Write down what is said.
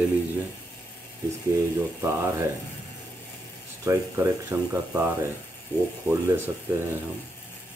लीजिए, इसके जो तार है, स्ट्राइक करेक्शन का तार है, वो खोल ले सकते हैं हम।